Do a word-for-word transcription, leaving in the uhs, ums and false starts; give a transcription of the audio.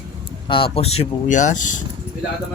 Tapos sibuyas.